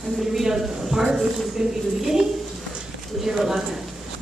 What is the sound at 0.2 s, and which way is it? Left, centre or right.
Speech, centre.